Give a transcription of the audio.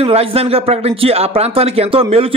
రాజధానిగా ప్రకటించి ఆ ప్రాంతానికి ఎంతో మేలు.